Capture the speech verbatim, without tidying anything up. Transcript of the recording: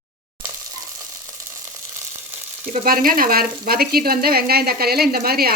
இப்போ பாருங்கள், நான் வ வதக்கிட்டு வந்த வெங்காயம் தக்காளியெல்லாம் இந்த மாதிரி.